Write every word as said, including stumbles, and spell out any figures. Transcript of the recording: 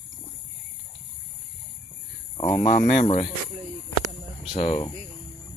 On my memory. So.